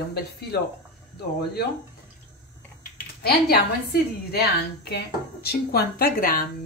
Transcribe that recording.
Un bel filo d'olio e andiamo a inserire anche 50 g.